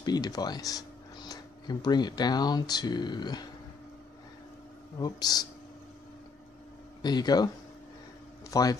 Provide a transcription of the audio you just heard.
Device. You can bring it down to, oops, there you go, 5.